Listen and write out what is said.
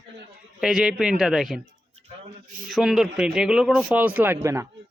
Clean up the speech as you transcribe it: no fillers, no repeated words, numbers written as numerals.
এই যে এই প্রিন্টটা দেখেন, সুন্দর প্রিন্ট, এগুলো কোনো ফলস লাগবে না।